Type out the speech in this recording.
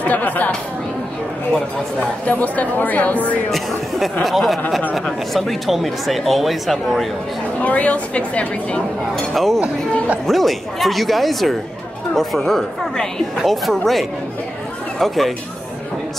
Double stuff. What's that? Double stuffed Oreos. Oh, somebody told me to say always have Oreos. Oreos fix everything. Oh, really? Yeah. For you guys or for her? For Ray. Oh, for Ray. Okay.